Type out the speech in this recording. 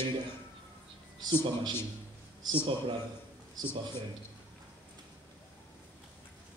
Super machine, super brother, super friend.